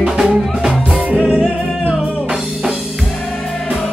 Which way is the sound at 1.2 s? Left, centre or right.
Left.